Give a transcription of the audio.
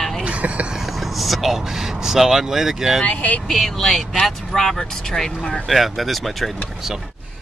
So I'm late again. And I hate being late. That's Robert's trademark. Yeah, that is my trademark. So.